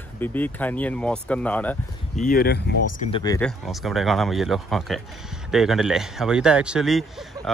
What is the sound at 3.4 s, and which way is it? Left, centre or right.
Speech, centre.